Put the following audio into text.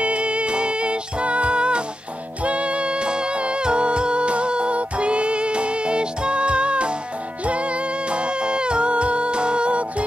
Krishna, Jai Krishna, Jai.